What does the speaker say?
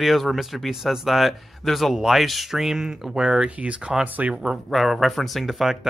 Videos where MrBeast says that. There's a live stream where he's constantly referencing the fact